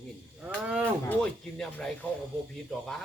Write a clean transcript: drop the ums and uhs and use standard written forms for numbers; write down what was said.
อ้าว โอ้ย กินยามใดเขาก็บ่ผิดดอก